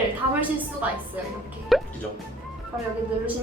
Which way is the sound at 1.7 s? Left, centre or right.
Centre.